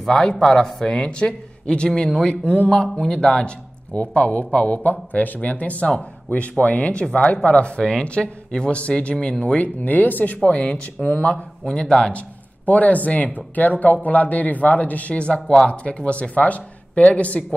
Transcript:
Vai para frente e diminui uma unidade. Opa, opa, opa, preste bem atenção. O expoente vai para frente e você diminui nesse expoente uma unidade. Por exemplo, quero calcular a derivada de x a quarto. O que é que você faz? Pega esse